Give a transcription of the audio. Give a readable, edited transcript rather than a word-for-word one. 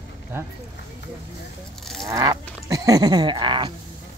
Đó.